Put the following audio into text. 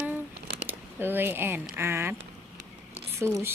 เอยแอนอาร์ต ซู